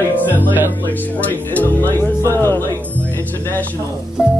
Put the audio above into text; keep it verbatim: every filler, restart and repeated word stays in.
That light up like Sprite in the light, by the light, international.